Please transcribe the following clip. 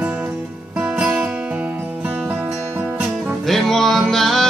Then one night.